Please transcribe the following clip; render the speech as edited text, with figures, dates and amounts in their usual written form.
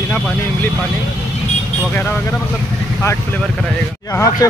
पुदीना पानी, इमली पानी वगैरह वगैरह, मतलब 8 फ्लेवर का रहेगा। यहाँ पे।